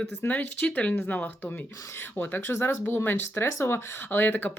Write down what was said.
Навіть вчитель не знала, хто мій. О, так що зараз було менш стресово, але я така.